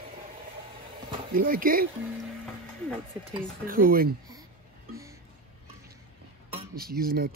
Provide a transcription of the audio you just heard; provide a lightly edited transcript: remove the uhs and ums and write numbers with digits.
You like it? He likes the taste of it. Cooing. Just using that.